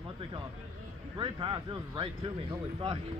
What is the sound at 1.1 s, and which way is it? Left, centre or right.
Speech, centre.